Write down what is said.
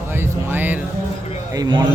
মায়ের এই।